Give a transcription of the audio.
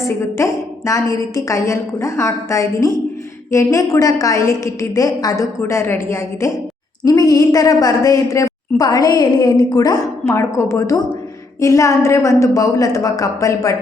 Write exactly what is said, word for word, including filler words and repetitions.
ಸಿಗುತ್ತೆ. ನಾನು ಈ ರೀತಿ ಕೈಯಲ್ಲಿ ಕೂಡ ಹಾಕ್ತಾಯಿದ್ದೀನಿ. ಎಣ್ಣೆ ಕೂಡ ಕಾಯ್ಲಿಕ್ಕಿಟ್ಟಿದ್ದೆ, ಅದು ಕೂಡ ರೆಡಿಯಾಗಿದೆ. ನಿಮಗೆ ಈ ಥರ ಬರದೇ ಇದ್ದರೆ ಬಾಳೆ ಎಲೆಯಲ್ಲಿ ಕೂಡ ಮಾಡ್ಕೋಬೋದು. ಇಲ್ಲ ಅಂದರೆ ಒಂದು ಬೌಲ್ ಅಥವಾ ಕಪ್ಪಲ್ಲಿ.